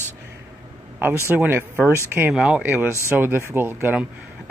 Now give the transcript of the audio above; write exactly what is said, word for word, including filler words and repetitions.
Obviously, when it first came out, it was so difficult to get them.